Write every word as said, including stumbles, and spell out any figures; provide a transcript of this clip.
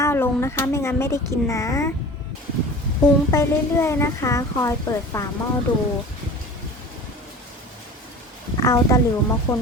าวลงนะคะ ไม่งั้นไม่ได้กินนะ หุงไปเรื่อยๆนะคะ คอยเปิดฝาหม้อดู เอาตะหลิวมาคน